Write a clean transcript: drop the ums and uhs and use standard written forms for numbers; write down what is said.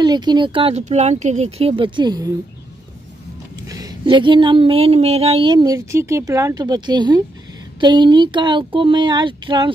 लेकिन एक आध प्लांट देखिए बचे हैं। लेकिन अब मेन मेरा ये मिर्ची के प्लांट बचे हैं, तो इन्हीं का को मैं आज।